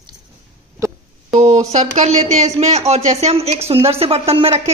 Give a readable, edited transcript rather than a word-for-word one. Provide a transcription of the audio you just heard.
तो सर्व कर लेते हैं इसमें। और जैसे हम एक सुंदर से बर्तन में रखे।